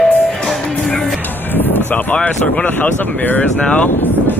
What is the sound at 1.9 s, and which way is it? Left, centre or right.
Speech, left.